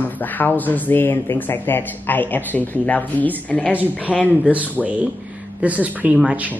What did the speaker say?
Of the houses there and things like that. I absolutely love these. And as you pan this way, this is pretty much